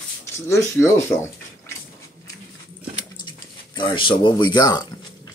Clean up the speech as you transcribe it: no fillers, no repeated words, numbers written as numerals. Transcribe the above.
Delicioso. All right, so what we got?